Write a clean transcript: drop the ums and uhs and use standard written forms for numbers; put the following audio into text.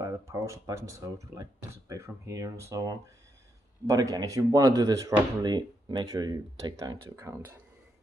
the power supplies and so to like dissipate from here and so on. But again, if you want to do this properly, make sure you take that into account.